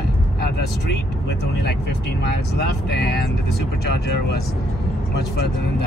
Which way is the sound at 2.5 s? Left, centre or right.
Left.